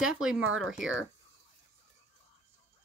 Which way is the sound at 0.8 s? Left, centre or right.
Right.